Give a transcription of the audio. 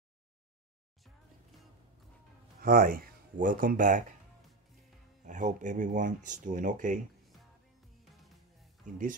Hi, welcome back. I hope everyone is doing okay. In this